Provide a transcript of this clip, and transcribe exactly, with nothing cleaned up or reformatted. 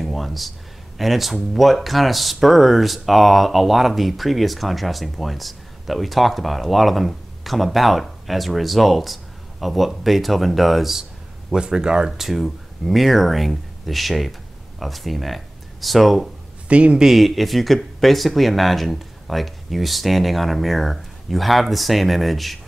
Ones. And it's what kind of spurs uh, a lot of the previous contrasting points that we talked about. A lot of them come about as a result of what Beethoven does with regard to mirroring the shape of theme A. So theme B, if you could basically imagine like you standing on a mirror, you have the same image.